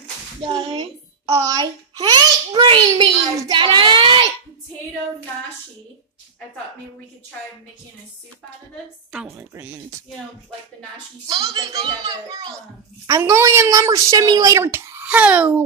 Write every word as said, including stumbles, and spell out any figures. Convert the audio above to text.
Daddy, I hate green beans, Daddy! Potato nashi. I thought maybe we could try making a soup out of this. I want green beans. You know, like the nashi soup that they have at, um, I'm going in Lumber Simulator two.